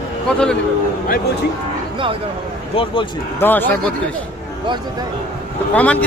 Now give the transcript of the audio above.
কত হলে নেবেন? আমি বলছি। না, ওই দাম হবে না। 10 বলছি। 10 আর 32। 10 যে দেয়। তো কমান।